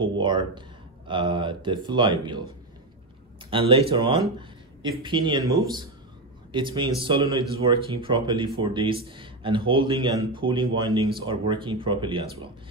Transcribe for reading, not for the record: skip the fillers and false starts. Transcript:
Toward the flywheel. And later on, if pinion moves, it means solenoid is working properly for this, and holding and pulling windings are working properly as well.